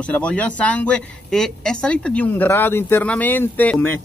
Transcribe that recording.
Se la voglio al sangue, e è salita di un grado internamente.